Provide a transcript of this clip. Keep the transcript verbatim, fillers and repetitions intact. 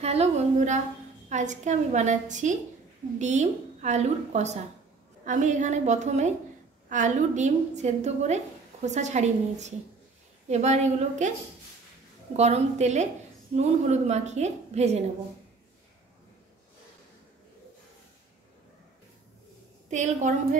Hello বন্ধুরা, আজকে আমি বানাচ্ছি ডিম আলুর কষা। আমি এখানে প্রথমে আলু ডিম সেদ্ধ করে খোসা ছাড়িয়ে নিয়েছি। এবার এগুলোকে গরম তেলে নুন হলুদ মাখিয়ে ভেজে নেব। তেল গরম হয়ে